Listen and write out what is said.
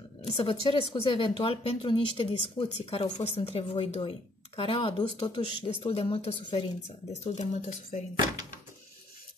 Să vă cereți scuze eventual pentru niște discuții care au fost între voi doi, care au adus totuși destul de multă suferință, destul de multă suferință.